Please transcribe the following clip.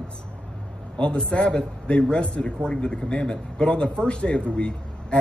On the Sabbath, they rested according to the commandment. But on the first day of the week,